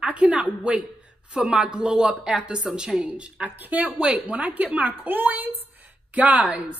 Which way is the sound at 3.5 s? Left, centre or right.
Right.